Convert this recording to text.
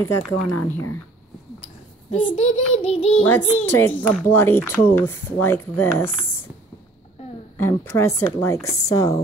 We got going on here? Let's take the bloody tooth like this and press it like so.